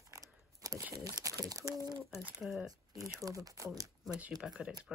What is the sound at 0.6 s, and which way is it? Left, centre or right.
Crumpling, right.